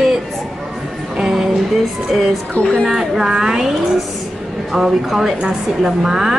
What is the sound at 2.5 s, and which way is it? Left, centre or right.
Speech, left.